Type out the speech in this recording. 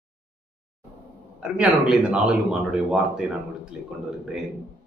அருமையானவர்களே, இந்த நாளிலும் ஆண்டவருடைய வார்த்தையை நான் உங்களிடத்திலே கொண்டு வருகிறேன்.